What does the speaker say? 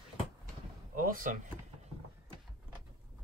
Awesome.